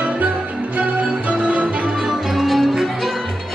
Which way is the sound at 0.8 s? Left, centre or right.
Right.